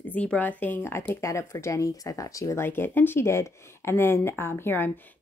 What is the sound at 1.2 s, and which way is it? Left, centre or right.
Speech, left.